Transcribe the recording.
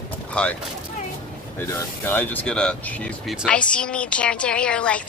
Hi. Hi. How you doing? Can I just get a cheese pizza? I see you need Karen Terrier like.